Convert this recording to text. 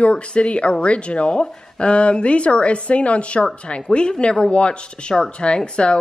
York City original. These are as seen on Shark Tank. We have never watched Shark Tank, so